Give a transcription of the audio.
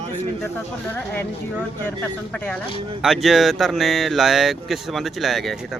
Jaswinder Kaur Bhullar, NGO chairperson Patiala. اج دھرنے لایا، کس سمبندھ چ لایا گیا ایہہ دھرنا؟